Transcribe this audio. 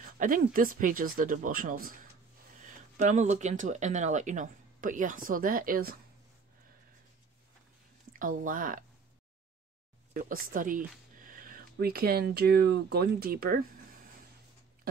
I think this page is the devotionals. But I'm going to look into it and then I'll let you know. But yeah, so that is a lot. A study. We can do going deeper.